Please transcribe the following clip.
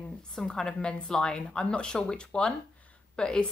Some kind of men's line. I'm not sure which one, but it's